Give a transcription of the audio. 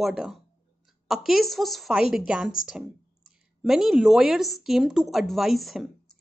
Order. A case was filed against him. Many lawyers came to advise him.